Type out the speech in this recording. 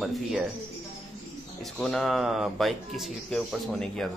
Murphy है, इसको ना बाइक की सीट के ऊपर सोने की आदत।